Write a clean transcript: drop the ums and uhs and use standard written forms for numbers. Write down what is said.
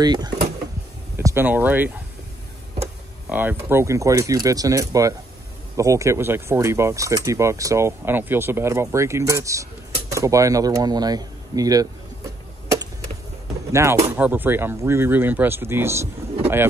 It's been all right. I've broken quite a few bits in it, but the whole kit was like 40 bucks, 50 bucks, so I don't feel so bad about breaking bits. Go buy another one when I need it. Now, from Harbor Freight, I'm really, really impressed with these. I have